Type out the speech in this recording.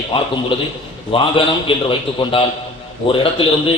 பார்க்கும் பொழுது வாகனம் என்று வைத்துக் கொண்டால் ஒரு இடத்திலிருந்து